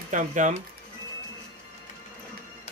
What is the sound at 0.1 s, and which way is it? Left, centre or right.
Speech, right.